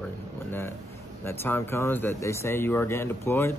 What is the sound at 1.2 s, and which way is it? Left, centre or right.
Speech, centre.